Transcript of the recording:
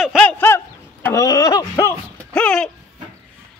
Ho, ho. Ho, ho, ho.